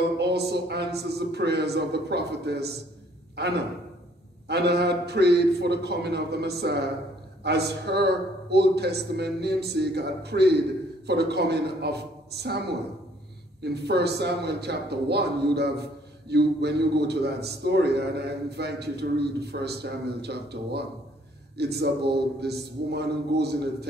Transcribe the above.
Also answers the prayers of the prophetess Anna. Anna had prayed for the coming of the Messiah as her Old Testament namesake had prayed for the coming of Samuel. In 1 Samuel chapter 1, when you go to that story, and I invite you to read 1 Samuel chapter 1. It's about this woman who goes in the